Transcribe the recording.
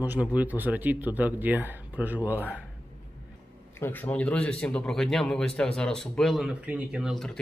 Можно будет возвратить туда, где проживала. Так, шановні друзі, всім доброго дня. Ми в гостях зараз у Белли в клініці на.